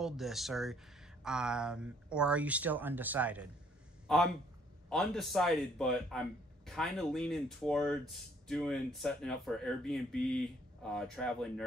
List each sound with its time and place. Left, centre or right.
0.0 s a man's voice: centre